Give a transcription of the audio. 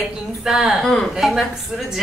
近さ、開幕するじ。